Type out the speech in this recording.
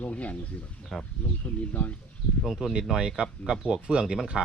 ลงแห้งสิหรอก ครับ ลงทุนนิดหน่อย ลงทุนนิดหน่อยกับพวกเฟืองที่มันขาด